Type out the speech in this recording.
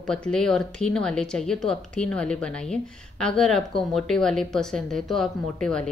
पतले और थिन वाले चाहिए तो आप थिन वाले बनाइए, अगर आपको मोटे वाले पसंद है तो आप मोटे वाले।